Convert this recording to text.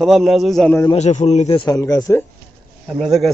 তবে আপনারা যদি জানুয়ারি মাসে ফুল নিতে চান গাছে, আপনাদের।